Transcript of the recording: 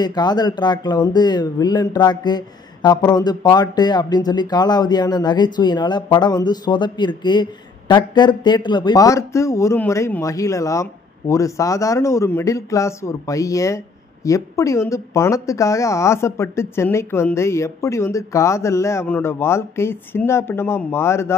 காதல் ட்ராக்கில் வந்து villain track, அப்புறம் வந்து பாட்டு அப்படின்னு சொல்லி காலாவதியான நகைச்சுவையினால் படம் வந்து சொதப்பியிருக்கு. டக்கர் தேட்டரில் போய் பார்த்து ஒரு முறை மகிழலாம். ஒரு சாதாரண ஒரு மிடில் கிளாஸ் ஒரு பையன் எப்படி வந்து பணத்துக்காக ஆசைப்பட்டு சென்னைக்கு வந்து எப்படி வந்து காதலில் அவனோட வாழ்க்கை சின்ன பின்னமாக மாறுதா.